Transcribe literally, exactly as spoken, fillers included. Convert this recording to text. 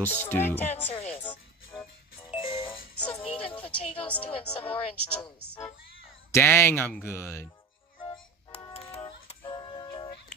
Stew. The correct answer is some meat and potato stew and some orange juice. Dang, I'm good.